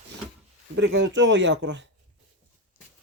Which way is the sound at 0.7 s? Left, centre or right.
Right.